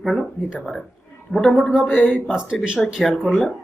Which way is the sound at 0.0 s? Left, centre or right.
Centre.